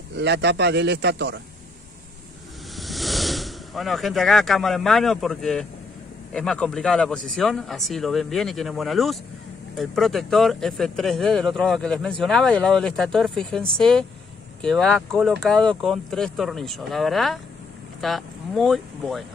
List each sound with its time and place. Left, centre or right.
0.1 s speech: right
2.7 s speech: centre